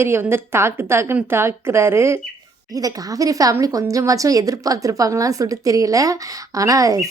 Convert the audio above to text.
வந்து தாக்கு தாக்குன்னு தாக்குறாரு. இதை காவேரி ஃபேமிலி கொஞ்சமாச்சும் எதிர்பார்த்துருப்பாங்களான்னு சொல்லிட்டு தெரியல. ஆனால்.